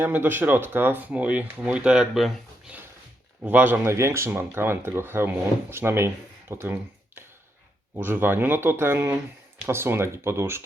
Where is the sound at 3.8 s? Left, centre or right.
Right.